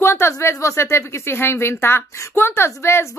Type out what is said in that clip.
Quantas vezes você teve que se reinventar? Quantas vezes